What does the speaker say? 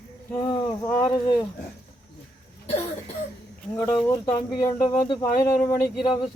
பாருது எங்களோட ஊர் தம்பி கொண்டு வந்து 11 மணிக்கு இரவு.